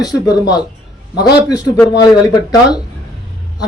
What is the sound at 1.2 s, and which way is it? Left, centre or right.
Speech, centre.